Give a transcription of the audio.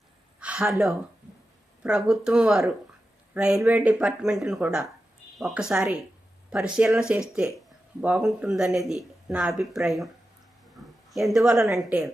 Hello, ప్రభుత్వం వారు railway డిపార్ట్మెంట్ను కూడా ఒక్కసారి పరిశీలన చేస్తే బాగుంటుందనేది నా అభిప్రాయం. ఎందువలనంటే.